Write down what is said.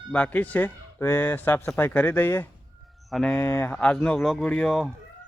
બાકી છે, તો એ સાફ સફાઈ કરી દઈએ. અને આજનો વ્લોગ વિડીયો.